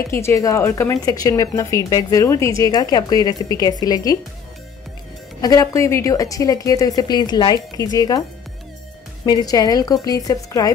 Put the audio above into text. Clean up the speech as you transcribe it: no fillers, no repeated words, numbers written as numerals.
कीजिएगा और comment section में अपना फीडबैक ज़रूर दीजिएगा कि आपको ये रेसिपी कैसी लगी। अगर आपको ये वीडियो अच्छी लगी है तो इसे प्लीज़ लाइक कीजिएगा, मेरे चैनल को प्लीज़ सब्सक्राइब।